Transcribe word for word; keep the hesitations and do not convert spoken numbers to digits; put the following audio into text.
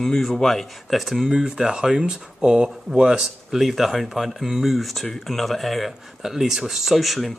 Move away. They have to move their homes, or worse, leave their home behind and move to another area. That leads to a social impact.